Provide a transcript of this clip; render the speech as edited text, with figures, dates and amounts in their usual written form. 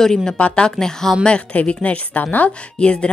Որ իմ նպատակն է համեղ թևիկներ ստանալ, ես դրան։